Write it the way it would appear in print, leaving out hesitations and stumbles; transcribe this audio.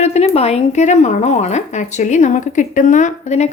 ത്തിന് ഭയങ്കര മണമാണ്. ആക്ച്വലി നമുക്ക് കിട്ടുന്ന അതിനേക്കാൾ.